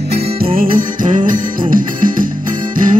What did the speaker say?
Oh, oh, oh.